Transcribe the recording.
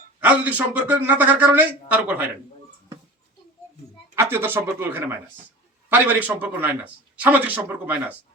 রাজনৈতিক সম্পর্ক না থাকার কারণে তার উপর হয়রানি। আত্মীয়তার সম্পর্ক ওখানে মাইনাস, পারিবারিক সম্পর্ক মাইনাস, সামাজিক সম্পর্ক মাইনাস।